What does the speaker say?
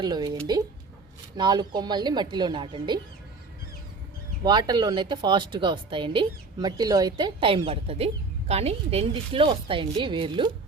వేయండి. 4 కొమ్మల్ని మట్టిలో నాటండి. వాటర్లోనైతే ఫాస్ట్గా వస్తాయండి, మట్టిలో అయితే టైం పడుతుంది. కానీ రెండిట్లో వస్తాయండి వేర్లు.